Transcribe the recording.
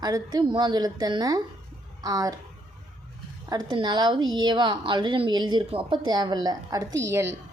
அடுத்து மூணாவது எழுத்து என்ன? ஆர். அடுத்து நாலாவது ஏவா? ஆல்ரெடி நம்ம எழுதியிருக்கோம், அப்போ தேவையில்ல. அடுத்து எல்.